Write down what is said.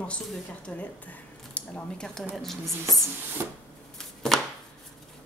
Morceaux de cartonnette. Alors, mes cartonnettes, je les ai ici.